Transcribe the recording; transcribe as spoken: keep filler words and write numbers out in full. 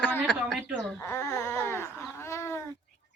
মানে টমেটো।